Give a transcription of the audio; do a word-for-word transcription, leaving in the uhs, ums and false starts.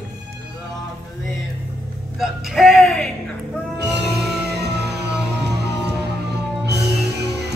Long live the king!